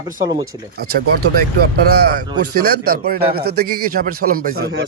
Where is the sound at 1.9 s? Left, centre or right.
Right.